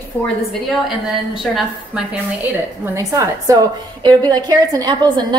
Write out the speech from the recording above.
For this video, and then sure enough, my family ate it when they saw it. So it would be like carrots and apples and